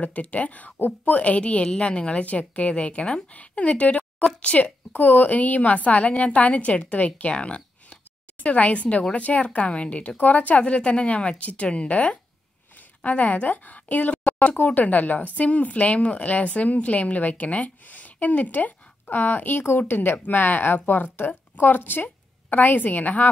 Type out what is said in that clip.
കൊടുത്തിട്ട് ഉപ്പ് എരിയെല്ലാം നിങ്ങൾ ചെക്ക് ചെയ്തേക്കണം. എന്നിട്ടൊരു കുറച്ച് ഈ മസാല ഞാൻ തനിച്ചെടുത്ത് വെക്കുകയാണ് റൈസിന്റെ കൂടെ ചേർക്കാൻ വേണ്ടിയിട്ട്. കുറച്ച് അതിൽ തന്നെ ഞാൻ വച്ചിട്ടുണ്ട്. അതായത് ഇതിൽ കുറച്ച് കൂട്ടുണ്ടല്ലോ, സിം ഫ്ലെയിമിൽ വെക്കണേ. എന്നിട്ട് ഈ കൂട്ടിന്റെ പുറത്ത് കുറച്ച് റൈസ് ഇങ്ങനെ ഹാഫ്.